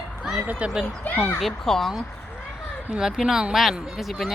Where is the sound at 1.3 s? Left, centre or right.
Centre.